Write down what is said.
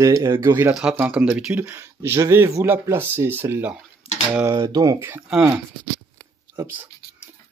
Gorilla Trap, hein, comme d'habitude. Je vais vous la placer, celle-là. Donc, 1,